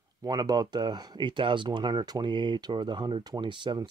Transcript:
One about the 8,128 or the 127.